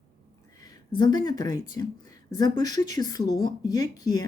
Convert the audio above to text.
Завдання третє. Запиши число, яке